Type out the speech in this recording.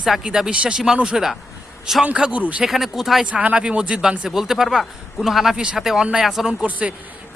আকীদা বিশ্বাসী মানুষেরা সংখ্যাগুরু। সেখানে কোথায় হানাফি মসজিদ ভাঙছে বলতে পারবা? কোনো হানাফির সাথে অন্যায় আচরণ করছে?